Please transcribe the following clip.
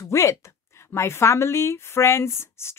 With my family, friends,